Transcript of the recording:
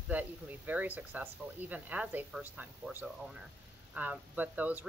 That you can be very successful even as a first-time Corso owner. But those